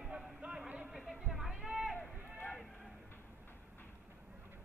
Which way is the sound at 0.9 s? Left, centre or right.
Centre.